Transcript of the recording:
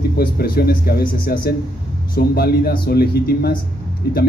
Tipo de expresiones que a veces se hacen son válidas, son legítimas y también.